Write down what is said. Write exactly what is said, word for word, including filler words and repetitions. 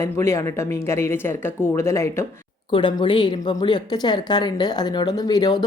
പുളിയാണ് കേട്ടോ മീൻ കറിയിൽ ചേർക്കുക കൂടുതലായിട്ടും. കുടംപുളി, ഇരുമ്പമ്പുളി ഒക്കെ ചേർക്കാറുണ്ട്. അതിനോടൊന്നും വിരോധം.